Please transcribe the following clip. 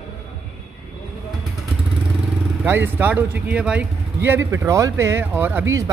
Guys start हो चुकी है बाइक। ये अभी पेट्रोल पे है और अभी इस